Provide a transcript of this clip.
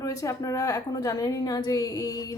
রয়েছে আপনারা এখনও জানেনই না যে এই।